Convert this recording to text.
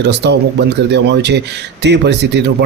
રસ્તાઓ અમુક બંધ કરી દેવામાં આવે છે, તે પરિસ્થિતિનું પણ.